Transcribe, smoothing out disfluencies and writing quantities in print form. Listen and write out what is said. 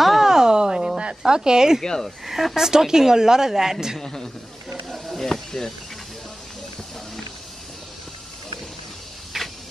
Oh, okay. Girls. Stocking a lot of that. Yes.